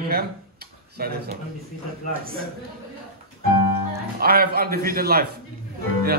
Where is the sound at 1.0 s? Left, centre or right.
Right.